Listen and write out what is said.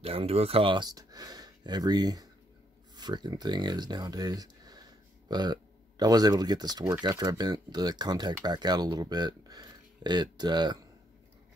Down to a cost. Every freaking thing is nowadays. But I was able to get this to work after I bent the contact back out a little bit. It